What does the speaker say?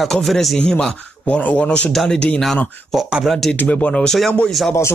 Confidence in him a wɔn nso da ne de nyinaa no, aberante tumi bɔ no so. Yɛn bɔ yi saa ba so.